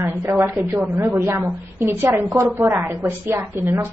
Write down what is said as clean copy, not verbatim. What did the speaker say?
Tra qualche giorno noi vogliamo iniziare a incorporare questi atti nel nostro